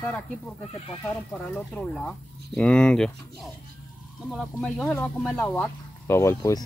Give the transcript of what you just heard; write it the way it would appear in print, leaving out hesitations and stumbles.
Estar aquí porque se pasaron para el otro lado. Yo. No, no me lo voy a comer yo, se lo va a comer la vaca. Cabal, pues.